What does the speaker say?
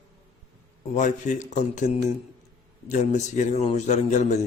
Wi-Fi anteninin gelmesi gereken omujların gelmediğini.